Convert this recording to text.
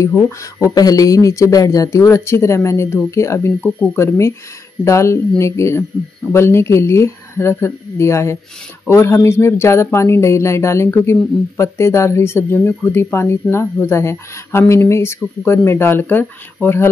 हो वो पहले ही नीचे बैठ जाती है। और अच्छी तरह मैंने धो के अब इनको कुकर में डालने के उबलने के लिए रख दिया है। और हम इसमें ज़्यादा पानी नहीं डालेंगे क्योंकि पत्तेदार हरी सब्जियों में खुद ही पानी इतना होता है। हम इनमें इसको कुकर में डालकर और।